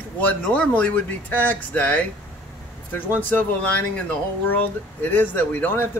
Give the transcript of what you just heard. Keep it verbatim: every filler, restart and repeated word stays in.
What normally would be tax day, if there's one silver lining in the whole world, it is that we don't have to